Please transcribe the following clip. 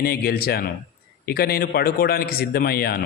నేనే గెలిచాను. ఇక నేను పడుకోవడానికి సిద్ధమయ్యాను.